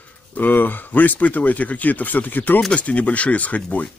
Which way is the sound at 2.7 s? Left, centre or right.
Left.